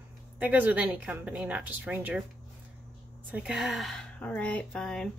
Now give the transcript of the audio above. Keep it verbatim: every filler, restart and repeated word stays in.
That goes with any company, not just Ranger. It's like, ah, all right, fine.